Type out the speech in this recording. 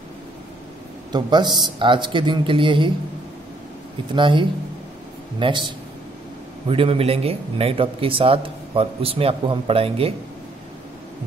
तो बस आज के दिन के लिए ही इतना ही। नेक्स्ट वीडियो में मिलेंगे नई टॉपिक के साथ और उसमें आपको हम पढ़ाएंगे।